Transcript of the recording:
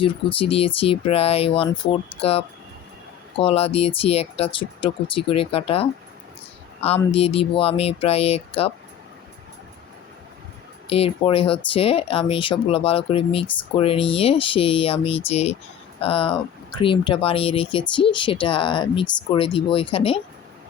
খেজুর কুচি দিয়েছি প্রায় 1/4 কাপ, কলা দিয়েছি একটা ছোট্ট কুচি করে কাটা, আম দিয়ে দিব আমি প্রায় 1 কাপ। এরপরে হচ্ছে আমি সবগুলো ভালো করে মিক্স করে নিয়ে সেই আমি যে ক্রিমটা বানিয়ে রেখেছি সেটা মিক্স করে দিব এখানে।